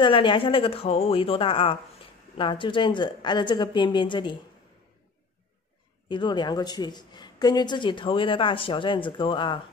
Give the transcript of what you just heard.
再来量一下那个头围多大啊？那就这样子，挨着这个边边这里，一路量过去，根据自己头围的大小这样子勾啊。